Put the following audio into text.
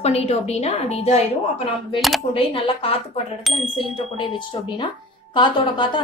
பண்ணிட்டோம் அப்படின்னா அது இதாயிரும். அப்போ நம்ம வெளியே கொண்டு போய் நல்லா காற்று படுற இடத்துல அந்த சிலிண்டரை கொண்டு போய் வச்சிட்டோம் அப்படின்னா காத்தோட காத்தா.